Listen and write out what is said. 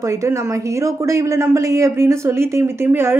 போயிட்டு நம்ம ஹீரோ கூட இவளை நம்பலையே அப்படின்னு சொல்லி தேம்பி தேம்பி.